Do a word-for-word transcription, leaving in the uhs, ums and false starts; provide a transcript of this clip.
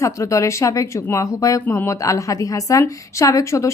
ছাত্রদলের সাবেক যুগ্ম আহ্বায়ক মোহাম্মদ আল হাদি হাসান, সাবেক সদস্য।